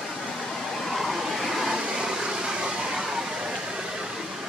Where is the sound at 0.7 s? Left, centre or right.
Centre.